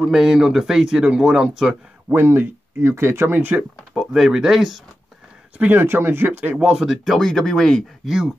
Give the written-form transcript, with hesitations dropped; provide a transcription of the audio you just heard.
Remaining undefeated and going on to win the UK Championship, but there it is. Speaking of championships, it was for the WWE